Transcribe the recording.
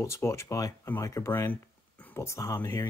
Sports watch by a micro brand. What's the harm in hearing?